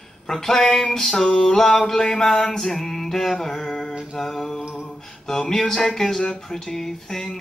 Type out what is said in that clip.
Proclaimed so loudly man's endeavor, though music is a pretty thing.